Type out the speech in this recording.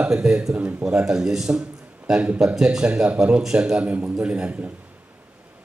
పెద్ద ఎత్తున మేము పోరాటాలు చేసినాం. దానికి ప్రత్యక్షంగా పరోక్షంగా మేము ముందుండి నడిపినాం.